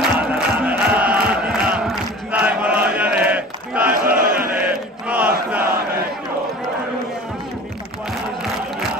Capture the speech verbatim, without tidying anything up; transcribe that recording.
Dai Bologna, dai Bologna, forza vecchio.